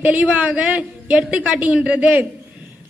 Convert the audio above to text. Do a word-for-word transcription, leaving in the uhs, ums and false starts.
தெளிவாக எடுத்துக்காட்டுகின்றது.